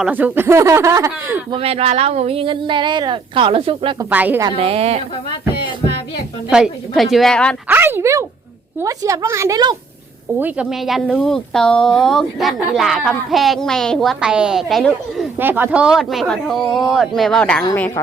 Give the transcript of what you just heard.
เราชุก บ่แม่นว่าเราบ่มีเงินได้เขาเราชุกแล้วก็ไปคือกันแหละ เดี๋ยวข่อยมาแต่มาเวียกตอน เคยชีแวะว่าไอ้วิวหัวเสียบลงหันได้ลูกอุ้ยกับแม่ยันลูกตกยันอีหล่าคำแพงแม่หัวแตกได้ลูกแม่ขอโทษ แม่ขอโทษ แม่เว้าดังแม่ขอ